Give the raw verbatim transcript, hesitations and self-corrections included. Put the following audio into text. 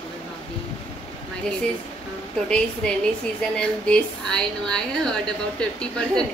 Bhabhi. My This is today is rainy season and this. I know, I have heard about fifty percent.